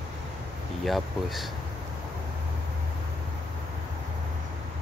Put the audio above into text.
Y ya pues.